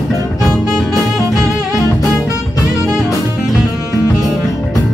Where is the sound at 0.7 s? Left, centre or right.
Centre.